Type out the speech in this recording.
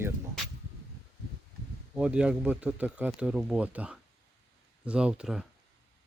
От якби то така то робота. Завтра.